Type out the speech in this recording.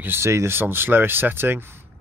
You can see this on slowest setting.